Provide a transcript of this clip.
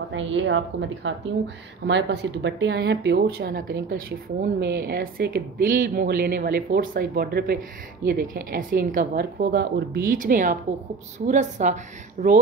हैं। ये आपको मैं दिखाती हूँ, हमारे पास ये दुपट्टे आए हैं pure China crinkle chiffon में, ऐसे कि दिल मोह लेने वाले, four side border पे ये देखें ऐसे इनका वर्क होगा और बीच में आपको खूबसूरत सा रोज।